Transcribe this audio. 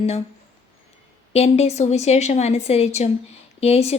എന്റെ സുവിശേഷം അനുസരിച്ചും യേശു.